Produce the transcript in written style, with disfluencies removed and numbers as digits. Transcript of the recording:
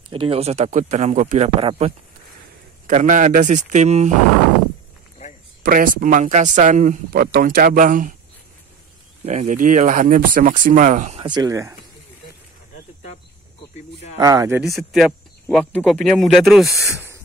Jadi nggak usah takut tanam kopi rapat-rapat, karena ada sistem press, pemangkasan, potong cabang. Ya, jadi lahannya bisa maksimal hasilnya. Tetap kopi muda. Jadi setiap waktu kopinya muda terus.